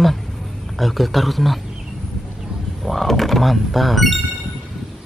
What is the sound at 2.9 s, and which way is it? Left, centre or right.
Speech, centre.